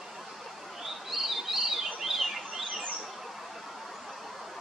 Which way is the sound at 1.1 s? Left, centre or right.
Centre.